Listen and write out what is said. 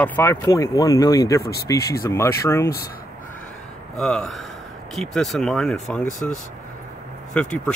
About 5.1 million different species of mushrooms. Keep this in mind, in funguses. 50%